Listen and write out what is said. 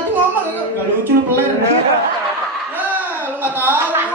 Ngomong ya, gak lucu lu peler. Ya, lu nggak tahu.